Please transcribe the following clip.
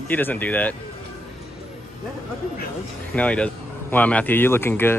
He doesn't do that. Yeah, I think he does. No, he doesn't. Wow, Matthew, you're looking good.